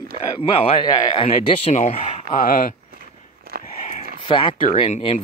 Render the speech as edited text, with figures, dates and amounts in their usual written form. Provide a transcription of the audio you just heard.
Well, an additional factor in